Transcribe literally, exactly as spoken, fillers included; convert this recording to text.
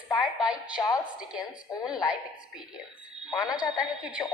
Inspired by Charles Dickens' own life experience. माना जाता है कि जो।